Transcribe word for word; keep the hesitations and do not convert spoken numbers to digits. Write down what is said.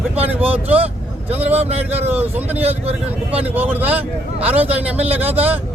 కుప్పానికి పోవచ్చు. చంద్రబాబు నాయుడు గారు సొంత నియోజకవర్గం కుప్పానికి పోకూడదా? ఆ రోజు ఆయన ఎమ్మెల్యే కాదా?